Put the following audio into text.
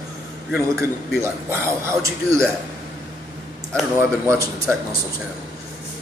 You're going to look and be like, wow, how'd you do that? I don't know, I've been watching the Tech Muscle channel.